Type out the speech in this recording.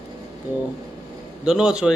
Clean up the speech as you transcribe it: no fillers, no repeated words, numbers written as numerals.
তো ধন্যবাদ সবাই।